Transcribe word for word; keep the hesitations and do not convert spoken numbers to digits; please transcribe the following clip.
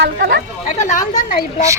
লাল colour একটা লাল দেন না, এই ব্ল্যাক।